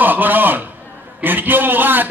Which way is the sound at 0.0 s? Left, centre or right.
Right.